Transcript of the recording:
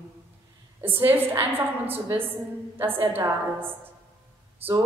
Es hilft einfach nur zu wissen, dass er da ist. So.